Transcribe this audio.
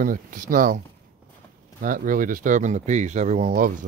The snow, not really disturbing the peace. Everyone loves